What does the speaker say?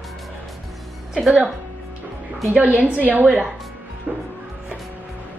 这个肉比较原汁原味了。